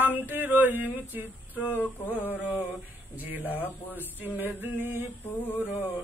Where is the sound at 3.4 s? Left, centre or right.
Left.